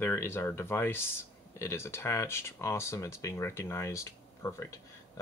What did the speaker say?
There is our device. It is attached. Awesome. It's being recognized. Perfect.